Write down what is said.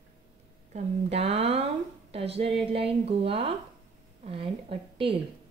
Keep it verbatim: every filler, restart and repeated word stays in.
Come down, touch the red line, go up and a tail.